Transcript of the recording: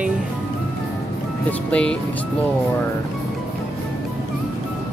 Display Explore.